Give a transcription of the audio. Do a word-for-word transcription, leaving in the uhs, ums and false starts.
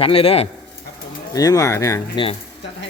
ฉันเลยเด้อ ครับผม ได้ยินว่าเนี่ยเนี่ย จัดให้